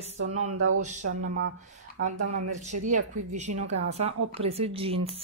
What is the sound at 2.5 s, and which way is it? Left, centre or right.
Speech, centre.